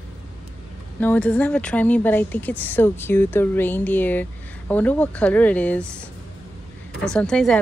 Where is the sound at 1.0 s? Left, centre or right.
Centre.